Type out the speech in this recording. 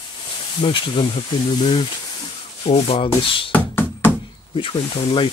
Most of them have been removed, all bar this, which went on later.